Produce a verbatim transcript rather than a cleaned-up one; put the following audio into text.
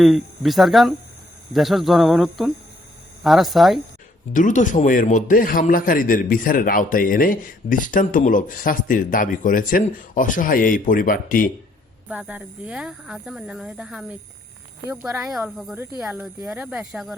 এই বিচার গান দেশের জনগণতুন আর চাই। দ্রুত সময়ের মধ্যে হামলাকারীদের বিচারের আওতায় এনে দৃষ্টান্তমূলক শাস্তির দাবি করেছেন অসহায় এই পরিবারটি। বাজার গিয়ে আজ মানে নয় হামিদ ইয়োগ গড়াই অল্প করে টিয়ালো দিয়ে ব্যবসা।